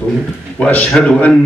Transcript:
وأشهد أن.